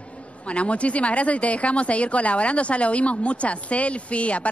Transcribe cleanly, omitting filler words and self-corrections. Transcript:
Bueno, muchísimas gracias y te dejamos seguir colaborando. Ya lo vimos, mucha selfie.